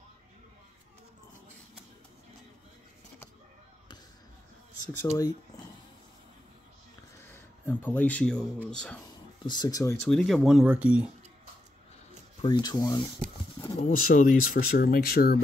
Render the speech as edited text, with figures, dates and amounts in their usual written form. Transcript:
608. And Palacios, the 608. So we did get one rookie per each one. But we'll show these for sure. Make sure.